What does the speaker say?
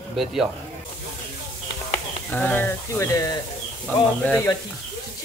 ဘဲတယီၤ,